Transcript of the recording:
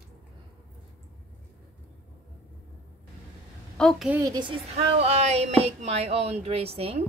Okay, this is how I make my own dressing.